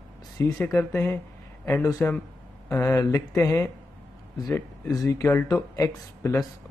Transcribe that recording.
c से करते हैं एंड उसे हम लिखते हैं z is equal to x plus।